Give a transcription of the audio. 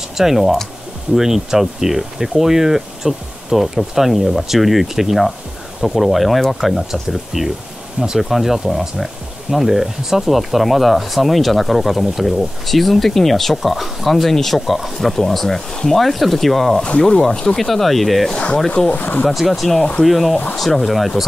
ちっちゃいのは上に行っちゃうっていう。で、こういうちょっと極端に言えば中流域的なところは山ばっかりになっちゃってるっていう、まあそういう感じだと思いますね。なんで、佐渡だったらまだ寒いんじゃなかろうかと思ったけど、シーズン的には初夏、完全に初夏だと思いますね。前来た時は夜は一桁台で割とガチガチの冬のシュラフじゃないと。